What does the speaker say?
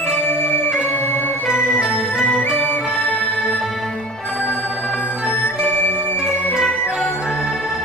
(no speech)